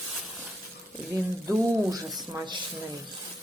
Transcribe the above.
Він дуже смачний.